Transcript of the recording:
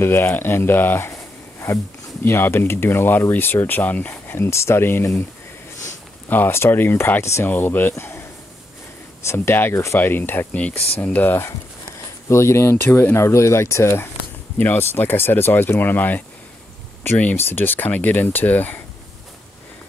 That, and I've been doing a lot of research on and studying and started even practicing a little bit some dagger fighting techniques and really getting into it. And I would really like to, you know, it's like I said, it's always been one of my dreams to just kind of get into